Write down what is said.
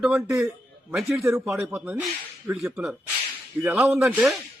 అటువంటి మంచినీటి చెరువు పాడైపోతుందని వీళ్ళు చెప్తున్నారు. ఇది ఎలా ఉందంటే